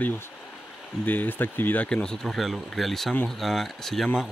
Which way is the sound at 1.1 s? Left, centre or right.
Left.